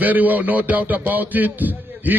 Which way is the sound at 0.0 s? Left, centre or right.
Right.